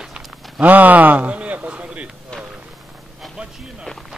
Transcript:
А. На меня посмотри.